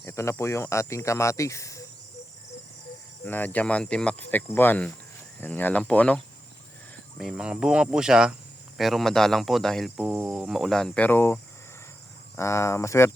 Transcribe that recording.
Ito na po yung ating kamatis na Diamante Max F1. Yan nga lang po ano. May mga bunga po siya pero madalang po dahil po maulan. Pero maswerte.